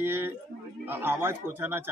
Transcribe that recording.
ये आवाज़ पहुंचाना।